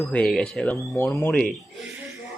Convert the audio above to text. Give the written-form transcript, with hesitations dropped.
হয়ে গেছে, একদম মরমরে।